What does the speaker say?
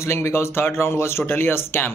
Because third round was totally a scam.